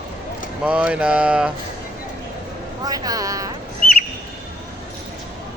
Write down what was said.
ময়না। ময়না।